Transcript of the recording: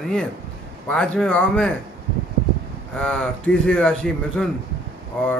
नहीं है। पांचवें भाव में तीसरी राशि मिथुन और।